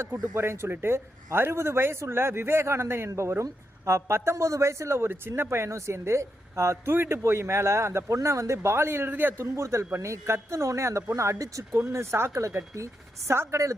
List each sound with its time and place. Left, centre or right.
0.1 s speech: right
6.9 s a man's voice: right
9.4 s speech: right
11.7 s speech: right
12.3 s a woman's voice: right